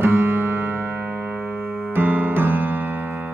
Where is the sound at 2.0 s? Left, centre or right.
Right.